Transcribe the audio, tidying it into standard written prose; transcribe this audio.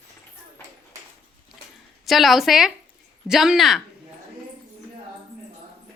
ચલો, આવશે જમના.